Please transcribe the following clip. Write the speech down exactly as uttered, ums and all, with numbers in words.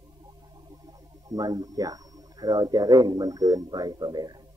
มันจะเราจะเร่งมันเกินไปก็ไม่ได้